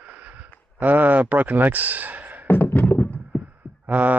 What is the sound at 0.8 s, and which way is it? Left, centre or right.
Speech, right.